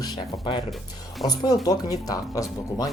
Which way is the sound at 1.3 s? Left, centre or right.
Left.